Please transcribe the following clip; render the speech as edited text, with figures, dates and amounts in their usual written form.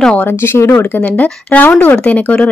Orange shade കൊടുക്കുന്നുണ്ട്. Round കൊടുത്തതിനൊക്കെ ഒരു